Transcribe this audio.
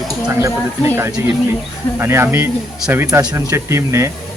खूप चांगल्या पद्धतीने काळजी घेतली आणि आम्ही सविता आश्रमच्या टीमने.